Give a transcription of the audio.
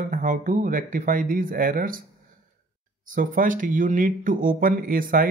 How to rectify these errors. So first you need to open a site.